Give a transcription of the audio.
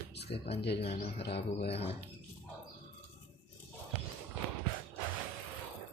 इसके पंजे जो है ना ख़राब हुए हैं।